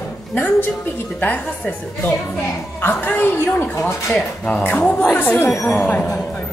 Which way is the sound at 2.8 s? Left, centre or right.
Left.